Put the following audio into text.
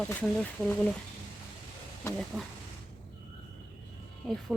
কত সুন্দর ফুলগুলো, দেখো এই ফুল।